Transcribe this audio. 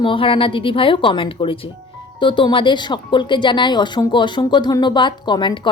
Maharana দিদিভাইও comment করেছে। তো তোমাদের সকলকে জানাই অসংখ্য অসংখ্য ধন্যবাদ কমেন্ট।